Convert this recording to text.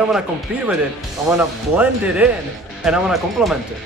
I want to compete with it, I want to blend it in, and I want to complement it.